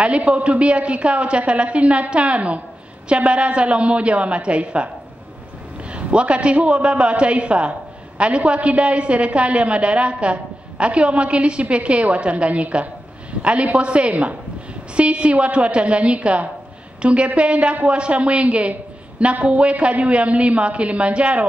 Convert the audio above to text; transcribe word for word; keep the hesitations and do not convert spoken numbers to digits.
Alipohutubia kikao cha thelathini na tano cha Baraza la Umoja wa Mataifa. Wakati huo baba wa taifa alikuwa akidai serikali ya madaraka akiwa mwakilishi pekee wa Tanganyika. Aliposema, sisi watu wa Tanganyika tungependa kuwasha mwenge na kuuweka juu ya mlima wa Kilimanjaro.